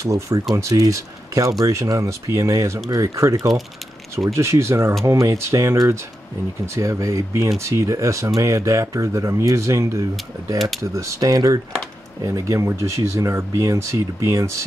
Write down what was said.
Low frequencies. Calibration on this PNA isn't very critical, so we're just using our homemade standards, and you can see I have a BNC to SMA adapter that I'm using to adapt to the standard. And again, we're just using our BNC to BNC.